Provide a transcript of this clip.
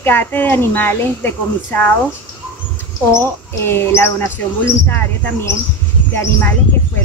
Rescate de animales decomisados o la donación voluntaria también de animales que fueron.